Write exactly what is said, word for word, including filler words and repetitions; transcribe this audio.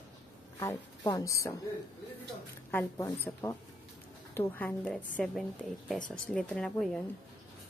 Alfonso. Alfonso po. two hundred seventy-eight pesos. Litre na po yun.